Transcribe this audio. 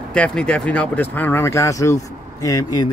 Definitely, definitely not with this panoramic glass roof in.